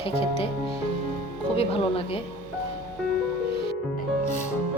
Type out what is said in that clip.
খেতে খুবই ভালো লাগে।